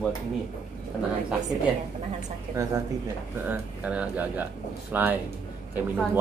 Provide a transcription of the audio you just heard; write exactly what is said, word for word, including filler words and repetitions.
Buat ini penahan sakit ya. Penahan sakit. Penahan sakit ya. Heeh, karena agak-agak sly kayak minum.